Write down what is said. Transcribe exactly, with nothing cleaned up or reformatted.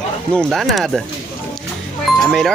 Não dá nada. A melhor